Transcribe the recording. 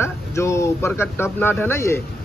जो ऊपर का टप नट है ना, ये।